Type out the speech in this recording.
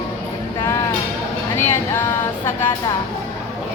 Ganda. Ano yan? Sagada.